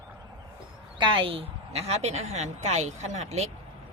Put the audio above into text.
ไก่นะคะ เป็นอาหารไก่ขนาดเล็ก